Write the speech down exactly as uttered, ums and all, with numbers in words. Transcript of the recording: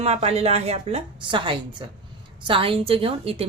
माप आलेलं आहे आपलं सहा इंच. सहा इंच घेऊन इथे.